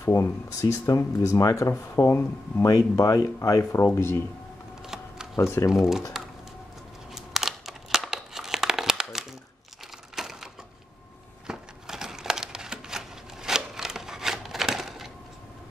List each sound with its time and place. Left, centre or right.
0.0 s speech: left
2.6 s speech: left
3.8 s speech: left
4.8 s typing: centre
5.4 s speech: left
5.7 s speech: centre
7.1 s crumpling: centre
10.1 s crushing: centre
11.4 s a sound: centre